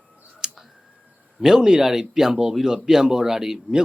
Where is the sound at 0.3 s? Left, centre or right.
Centre.